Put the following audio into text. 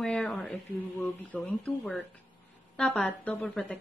Or if you will be going to work, dapat double protect.